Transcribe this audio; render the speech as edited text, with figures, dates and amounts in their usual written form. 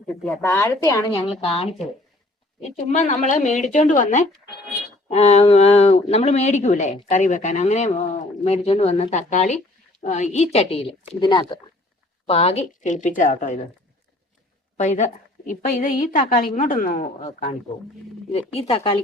കിട്ടിയ താഴത്തെയാണ് ഞങ്ങൾ കാണിച്ചത്. ഈ ചുമ്മാ നമ്മൾ മേടിച്ചോണ്ട് വന്ന്, നമ്മൾ മേടിക്കൂലേ കറി വെക്കാൻ, അങ്ങനെ മേടിച്ചോണ്ട് വന്ന തക്കാളി ഈ ചട്ടിയിൽ ഇതിനകത്ത് പാകി കിളിപ്പിച്ചതാട്ടോ ഇത്. അപ്പൊ ഇത് ഇപ്പൊ ഇത് ഈ തക്കാളി ഇങ്ങോട്ടൊന്ന് കാണിക്കൂ. ഇത് ഈ തക്കാളി.